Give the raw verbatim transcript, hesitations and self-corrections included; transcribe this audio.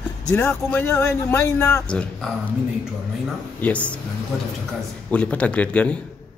Jina yako mwenyewe ni Maina. Nzuri. Ah, mi naitwa Maina Yes. na nilikuwa tafuta kazi. Ulipata grade gani?